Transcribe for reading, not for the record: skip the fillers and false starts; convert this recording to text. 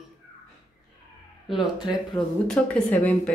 Los tres productos que se ven